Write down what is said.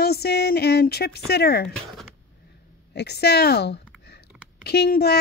Wilson and Trip Sitter. Excel. King Black.